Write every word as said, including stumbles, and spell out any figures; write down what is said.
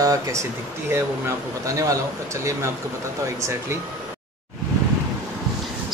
कैसी दिखती है वो मैं आपको बताने वाला हूँ। तो चलिए मैं आपको बताता हूँ एग्जैक्टली।